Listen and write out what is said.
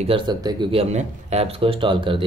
कर सकते हैं क्योंकि हमने ऐप्स को इंस्टॉल कर दिया।